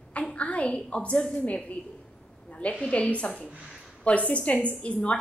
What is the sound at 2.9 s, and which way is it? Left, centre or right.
A woman's voice, left.